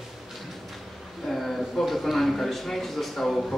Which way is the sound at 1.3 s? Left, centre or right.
Centre.